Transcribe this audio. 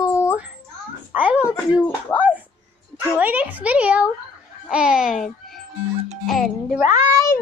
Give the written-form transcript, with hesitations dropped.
I hope you to my next video and drive.